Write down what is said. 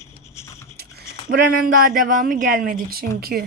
Buranın daha devamı gelmedi çünkü.